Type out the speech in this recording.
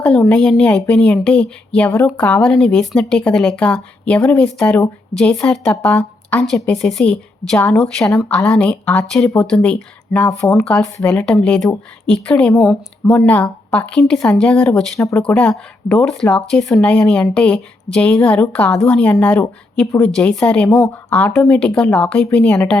ఉన్నాయన్నీ అయిపోయినాయి అంటే ఎవరో కావాలని వేసినట్టే కదా లెక్క. ఎవరు వేస్తారు? జై సార్ తప్ప అని చెప్పేసేసి జాను క్షణం అలానే ఆశ్చర్యపోతుంది. నా ఫోన్ కాల్స్ వెళ్ళటం లేదు. ఇక్కడేమో మొన్న పక్కింటి సంజయ్ గారు వచ్చినప్పుడు కూడా డోర్స్ లాక్ చేసి ఉన్నాయని అంటే జై గారు కాదు అని అన్నారు. ఇప్పుడు జై సారేమో ఆటోమేటిక్గా లాక్ అయిపోయినాయి అనటానికి.